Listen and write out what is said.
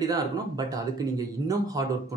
தான் இருக்கணும். பட் அதுக்கு நீங்கள் இன்னும் ஹார்ட் ஒர்க்.